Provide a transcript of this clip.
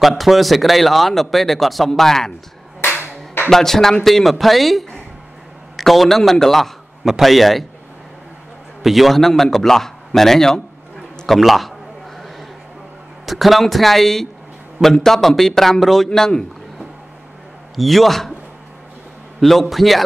គាត់ធ្វើសេចក្តីល្អនៅពេលដែលគាត់សុំបាន។ ដល់ឆ្នាំទី20 កូនហ្នឹងមិនកន្លោះ20ហើយ ពយោះហ្នឹងមិនកំឡោះ មែនទេញោម? កំឡោះ។ ក្នុងថ្ងៃបន្ទាប់អំពី5រោចហ្នឹង យោះលោកភ្ញាក់។